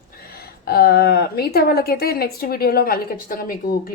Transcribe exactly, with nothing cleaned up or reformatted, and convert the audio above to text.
మిగతా వాళ్ళకైతే నెక్స్ట్ వీడియోలో మళ్ళీ ఖచ్చితంగా మీకు.